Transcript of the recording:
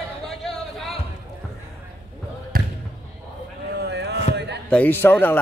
Tỷ số đang là.